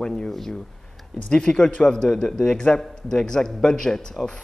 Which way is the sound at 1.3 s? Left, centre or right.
Left.